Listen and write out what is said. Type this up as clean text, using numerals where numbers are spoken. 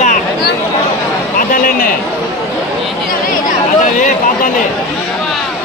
पाताले ने। पाताले, पाताले।